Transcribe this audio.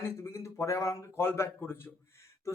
তুমি কিন্তু পরে আবার আমাকে কল ব্যাক করেছো। তো।